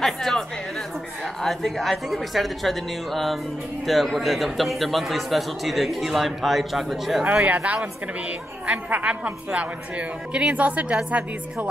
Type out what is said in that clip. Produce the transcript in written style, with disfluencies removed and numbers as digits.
I don't. That's fair, that's fair. I think I'm excited to try the new their monthly specialty, the key lime pie chocolate chip. Oh yeah, that one's gonna be. I'm pumped for that one too. Gideon's also does have these.